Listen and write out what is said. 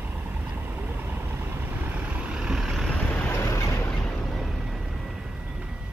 (no speech)